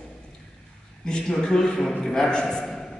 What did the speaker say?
Nicht nur Kirchen und Gewerkschaften.